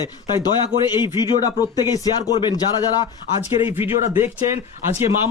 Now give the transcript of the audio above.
তাই দয়া করে এই ভিডিওটা প্রত্যেকেই শেয়ার করবেন। যারা যারা আজকের এই ভিডিওটা দেখছেন, আজকে মা।